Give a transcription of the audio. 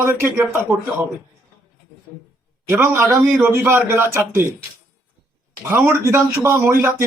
তাদেরকে গ্রেপ্তার করতে হবে। এবং আগামী রবিবার বেলা 4টে ভাঙড় বিধানসভা মহিলা।